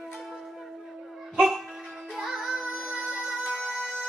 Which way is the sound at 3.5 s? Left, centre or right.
Centre.